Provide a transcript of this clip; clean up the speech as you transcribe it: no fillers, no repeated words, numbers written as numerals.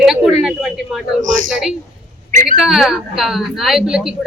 వినకూడనటువంటి మాటలు మాట్లాడి మిగతా నాయకులకి కూడా.